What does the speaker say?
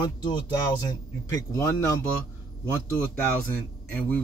1 through 1,000. You pick one number, 1 through 1,000, and we.